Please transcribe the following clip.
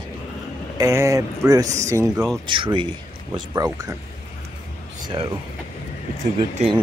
Every single tree was broken. So it's a good thing.